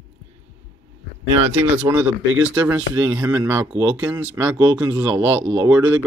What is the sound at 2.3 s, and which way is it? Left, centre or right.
Speech, right.